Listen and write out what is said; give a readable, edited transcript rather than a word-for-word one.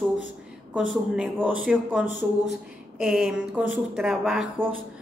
sus negocios, con sus trabajos.